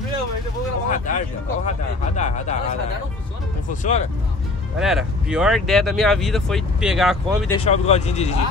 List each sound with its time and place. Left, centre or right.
0.8 s speech: centre
3.8 s speech: centre
4.7 s speech: centre
7.6 s speech: centre